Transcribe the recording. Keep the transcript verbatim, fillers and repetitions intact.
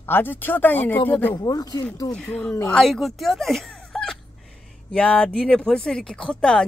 아주 튀어다니네. 아까보다 뛰어다니. 훨씬 또 좋네. 아이고, 뛰어다녀. 야, 니네 벌써 이렇게 컸다.